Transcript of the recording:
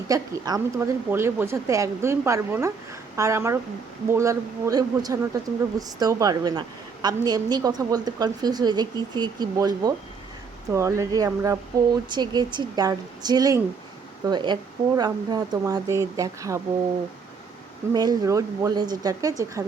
এটা কি আমি তোমাদের বলে বোঝাতে একদমই পারবো না, আর আমার বলে বোঝানোটা তোমরা বুঝতেও পারবে না। আমি এমনি কথা বলতে কনফিউজ হয়ে যায় কী থেকে কী বলবো। তো অলরেডি আমরা পৌঁছে গেছি দার্জিলিং। তো এরপর আমরা তোমাদের দেখাবো মেল রোড বলে যেটাকে, যেখানে।